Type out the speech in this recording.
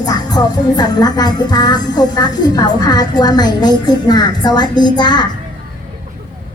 จ้ะขอบคุณสำหรับการติดตามพบกับพี่เป๋าพาทัวร์ใหม่ในคลิปหน้า สวัสดีจ้า